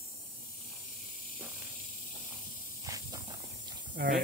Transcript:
All right.